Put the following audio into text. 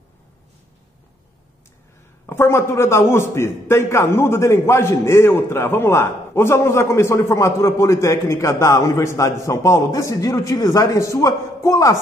A formatura da USP tem canudo de linguagem neutra. Vamos lá. Os alunos da Comissão de Formatura Politécnica da Universidade de São Paulo decidiram utilizar em sua colação